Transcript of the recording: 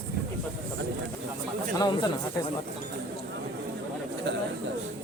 అన్న ఉంచాను.